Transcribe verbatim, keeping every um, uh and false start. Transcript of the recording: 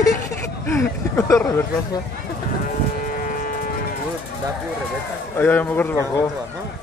Hijo de reversazo. Da puro reversa. Ay, ya mejor se bajó.